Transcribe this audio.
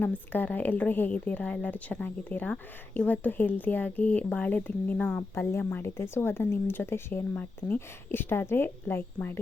ನಮಸ್ಕಾರ, ಎಲ್ಲರೂ ಹೇಗಿದ್ದೀರಾ? ಎಲ್ಲರೂ ಚೆನ್ನಾಗಿದ್ದೀರಾ? ಇವತ್ತು ಹೆಲ್ದಿಯಾಗಿ ಬಾಳೆದಿಂಡಿನ ಪಲ್ಯ ಮಾಡಿದ್ದೆ. ಸೊ ಅದನ್ನು ನಿಮ್ಮ ಜೊತೆ ಶೇರ್ ಮಾಡ್ತೀನಿ. ಇಷ್ಟ ಆದರೆ ಲೈಕ್ ಮಾಡಿ.